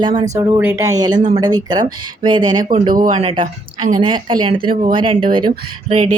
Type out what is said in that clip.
മനസ്സോട് കൂടിയിട്ടായാലും നമ്മുടെ വിക്രം വേദേനെ കൊണ്ടുപോവാണ് കേട്ടോ. അങ്ങനെ കല്യാണത്തിന് പോകാൻ രണ്ടുപേരും റെഡി.